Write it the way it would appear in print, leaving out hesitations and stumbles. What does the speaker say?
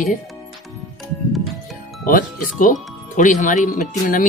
है और इसको थोड़ी हमारी मिट्टी में नमी।